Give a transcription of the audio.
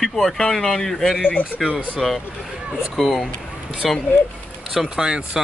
People are counting on your editing skills, so it's cool. Some clients'